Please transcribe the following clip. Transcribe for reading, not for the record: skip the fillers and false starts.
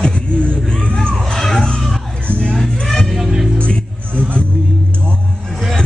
Here is your Christmas. Keep the good time.